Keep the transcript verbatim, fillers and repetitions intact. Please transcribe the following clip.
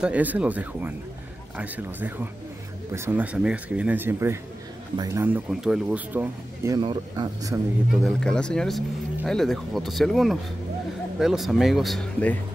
Ese los dejo, banda. Ahí se los dejo. Pues son las amigas que vienen siempre bailando con todo el gusto y honor a San Dieguito de Alcalá, señores. Ahí les dejo fotos y algunos de los amigos de